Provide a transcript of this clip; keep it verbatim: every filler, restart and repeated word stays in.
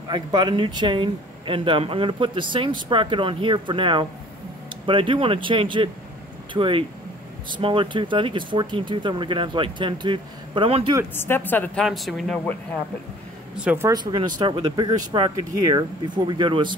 I bought a new chain, and um, I'm gonna put the same sprocket on here for now, but I do wanna change it to a smaller tooth. I think it's fourteen tooth. I'm gonna go down to like ten tooth, but I wanna do it steps at a time so we know what happened. So first we're gonna start with a bigger sprocket here before we go to a